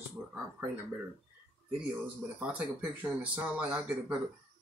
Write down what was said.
But I'm probably not better videos, but if I take a picture in the sunlight, I get a better.